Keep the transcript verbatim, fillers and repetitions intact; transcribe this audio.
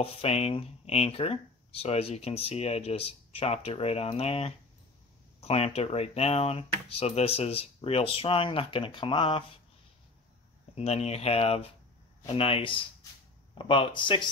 Fang anchor. So as you can see, I just chopped it right on there, clamped it right down. So this is real strong, not gonna come off. And then you have a nice about six.